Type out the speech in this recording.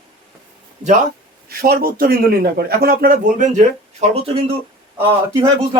যা সর্বোচ্চ বিন্দু নির্ণয় করে। এখন আপনারা বলবেন যে সর্বোচ্চ বিন্দু কিভাবে বুঝলাম?